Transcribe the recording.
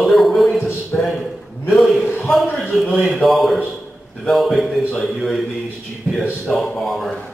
They're willing to spend millions, hundreds of million dollars developing things like UAVs, GPS, stealth bomber.